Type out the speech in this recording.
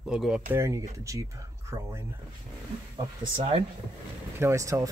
Logo up there, and you get the Jeep crawling up the side. You can always tell if